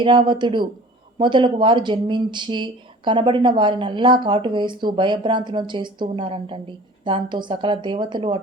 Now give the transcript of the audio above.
ఐరావతుడు మొదలగు వారు జన్మించి కనబడిన వారినల్లా కాటు వేస్తూ భయభ్రాంతులను చేస్తూ ఉన్నారంటండి. దాంతో సకల దేవతలు.